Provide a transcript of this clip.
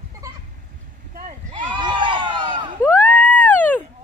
Woo!